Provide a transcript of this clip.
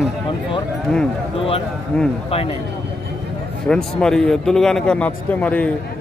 14 21 59. Friends, మరి ఎద్దులు కనుక నచ్చితే మరి.